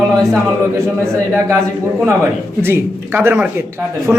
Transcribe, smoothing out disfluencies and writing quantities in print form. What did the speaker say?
বলা হয়েছে, আমার লোকেশন হয়েছে এটা গাজীপুর কোনাবাড়ি। জি, কাদের মার্কেট। কাদের। ফোন।